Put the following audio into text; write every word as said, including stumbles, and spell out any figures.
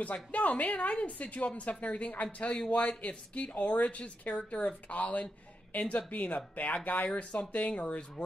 Was like, no, man, I didn't set you up and stuff and everything. I'm telling you what, if Skeet Ulrich's character of Colin ends up being a bad guy or something, or is